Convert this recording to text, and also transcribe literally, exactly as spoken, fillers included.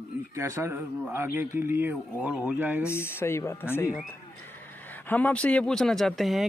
कैसा आगे के लिए और हो जाएगा ये। सही बात है, सही बात है। हम आपसे ये पूछना चाहते हैं।